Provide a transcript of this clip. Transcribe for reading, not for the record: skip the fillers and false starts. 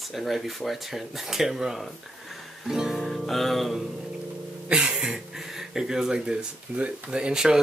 And right before I turned the camera on. It goes like this. The intro.